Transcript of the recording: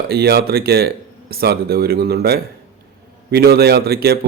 യാത്രയ്ക്ക് സാധ്യത ഒരുങ്ങുന്നുണ്ട്. വിനോദയാത്രയ്ക്ക്.